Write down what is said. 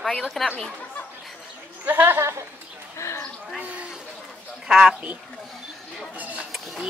Why are you looking at me? Coffee.